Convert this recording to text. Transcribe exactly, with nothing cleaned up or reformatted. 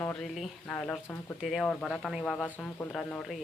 ನೋಡ್ರಿ ಇಲ್ಲಿ ನಾವೆಲ್ಲರೂ ಸುಮ್ಮ ಕೂತಿದ್ದೇವೆ. ಅವ್ರು ಬರತನ ಇವಾಗ ಸುಮ್ಮ ಕುಂದ್ರದು ನೋಡ್ರಿ.